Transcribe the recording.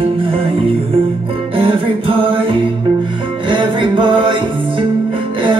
Every part, every bite.